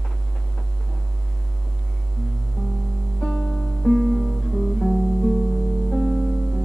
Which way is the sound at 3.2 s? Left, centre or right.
Centre.